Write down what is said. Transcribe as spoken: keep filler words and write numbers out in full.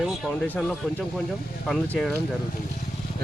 మేము ఫౌండేషన్లో కొంచెం కొంచెం పనులు చేయడం జరుగుతుంది.